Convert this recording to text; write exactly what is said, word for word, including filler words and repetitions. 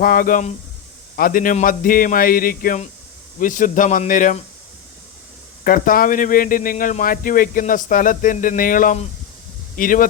ഭാഗം അതിനു മധ്യയുമായിരിക്കും വിശുദ്ധ മന്ദിരം. കർത്താവിന് വേണ്ടി നിങ്ങൾ മാറ്റിവെക്കുന്ന സ്ഥലത്തിന്റെ നീളം ഇരുപത്തി.